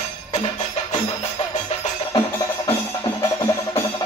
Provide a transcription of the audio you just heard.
(no speech)